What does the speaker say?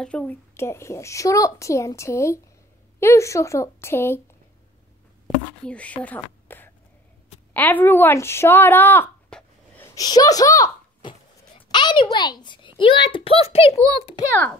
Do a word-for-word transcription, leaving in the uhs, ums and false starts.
How do we get here? Shut up, T N T. You shut up, T. You shut up. Everyone, shut up! Shut up! Anyways, you have to push people off the pillow.